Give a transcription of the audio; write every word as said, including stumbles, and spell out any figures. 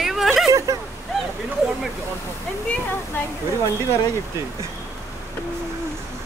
ഒരു വണ്ടി നിറയെ ഗിഫ്റ്റ്.